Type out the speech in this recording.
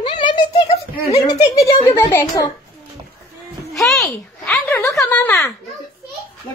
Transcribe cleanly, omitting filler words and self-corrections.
Let me take video of you, baby. So, hey, Andrew, look at Mama.